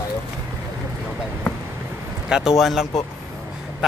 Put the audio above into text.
Tayo. Katuwaan lang po.